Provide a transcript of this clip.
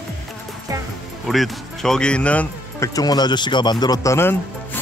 우리 저기 있는 백종원 아저씨가 만들었다는.